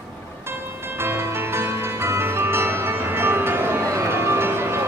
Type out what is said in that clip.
(no speech)